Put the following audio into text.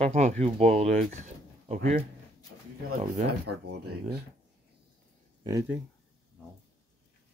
I found a few boiled eggs up here. You got like Over there. 5 hard-boiled eggs. Over there. Anything? No.